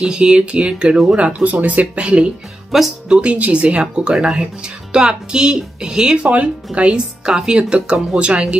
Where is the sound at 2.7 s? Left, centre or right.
Centre.